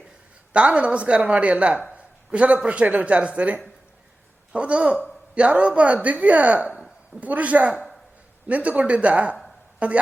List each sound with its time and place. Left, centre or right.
0.5 s a man's voice: right